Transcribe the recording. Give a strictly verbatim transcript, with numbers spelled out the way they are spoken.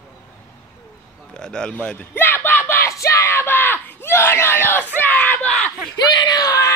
God Almighty. La Baba Sharaba! You know no Sharaba! You know.